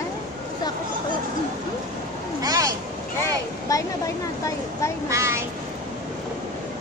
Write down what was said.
Sa ako. Hey! Hey! Bye na, bye na, bye, bye na. Bye.